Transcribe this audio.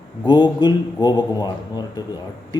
ഗോകുൽ ഗോപകുമാർ എന്ന് പറഞ്ഞിട്ടൊരു.